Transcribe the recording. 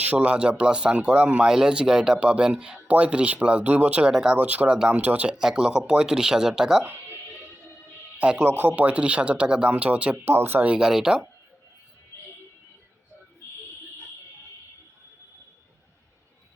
16,000 plus run করা, mileage গাড়িটা পাবেন 35 প্লাস। 2 বছর এটা কাগজ করা, দাম হচ্ছে 1,35,000 টাকা। 1,35,000 টাকা দাম হচ্ছে পালসার এই গাড়িটা।